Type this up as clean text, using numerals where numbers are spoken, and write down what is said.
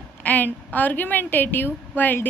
and argumentative while.